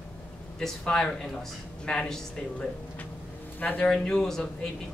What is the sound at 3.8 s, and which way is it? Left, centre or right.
Speech, centre.